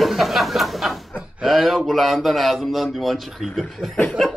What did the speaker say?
He ya, kulağından ağzımdan duman çıkıyordu.